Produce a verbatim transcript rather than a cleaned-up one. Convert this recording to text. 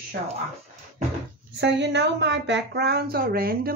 Show up. So you know my backgrounds are random.